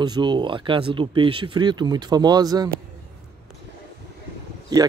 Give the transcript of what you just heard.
A Casa do Peixe Frito, muito famosa. E